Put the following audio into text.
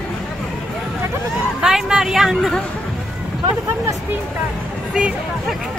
Vai Marianna! Vado a fare una spinta. Sì.